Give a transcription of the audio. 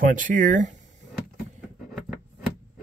Punch here.